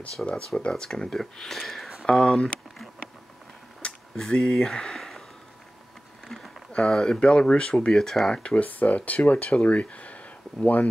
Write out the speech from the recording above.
So that's what that's going to do. The Belarus will be attacked with 2 artillery, 1